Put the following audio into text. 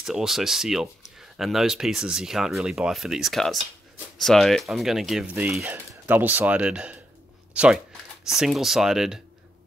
To also seal, and those pieces you can't really buy for these cars. So I'm going to give the double-sided, sorry, single-sided.